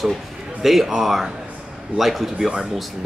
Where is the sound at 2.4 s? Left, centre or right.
Centre.